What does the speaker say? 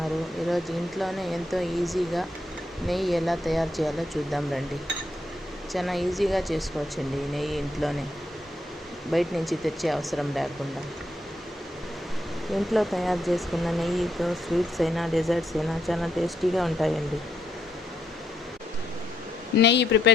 ఈరోజు ఇంట్లోనే ఎంతో ఈజీగా నెయ్యి ఎలా తయారు చేయాలో చూద్దాం రండి. చాలా ఈజీగా చేసుకోవచ్చండి నెయ్యి ఇంట్లోనే, బయట నుంచి తెచ్చే అవసరం లేకుండా. ఇంట్లో తయారు చేసుకున్న నెయ్యితో స్వీట్స్ అయినా డెజర్ట్స్ అయినా చాలా టేస్టీగా ఉంటాయండి. నెయ్యి ప్రిపేర్.